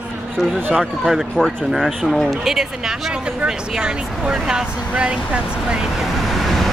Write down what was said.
So is this Occupy the Courts a national? It is a national movement. We are in County Courthouse in Reading, Pennsylvania.